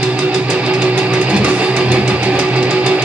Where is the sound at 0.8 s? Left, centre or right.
Right.